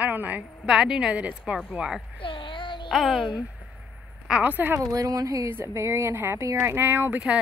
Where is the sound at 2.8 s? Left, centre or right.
Centre.